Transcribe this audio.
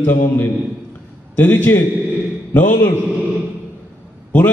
Tamamlayayım. Dedi ki ne olur.